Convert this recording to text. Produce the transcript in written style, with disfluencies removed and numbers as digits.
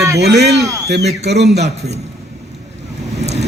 बोलील ते मी करून दाखवेन.